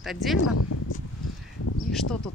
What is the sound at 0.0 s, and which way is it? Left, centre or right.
Speech, centre.